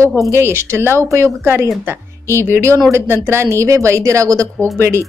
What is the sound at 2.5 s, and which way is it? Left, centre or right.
Speech, right.